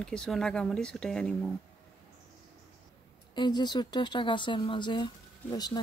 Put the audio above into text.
কিছু নাগামরিচ উঠাইয়া নিমু। এই যে ছোট্ট একটা গাছের মাঝে বেশ।